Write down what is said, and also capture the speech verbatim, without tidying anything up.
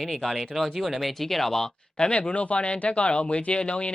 တွေကလည်းတော်တော်ကြီးကိုနာမည်ကြီးခဲ့တာပါ။ဒါပေမဲ့ Bruno Fernandes ကတော့ငွေကြေးအလုံးရင်း